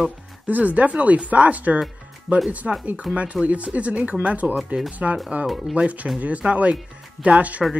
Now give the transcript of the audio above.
This is definitely faster, but it's not incrementally. It's an incremental update. It's not life-changing. It's not like Dash Charger.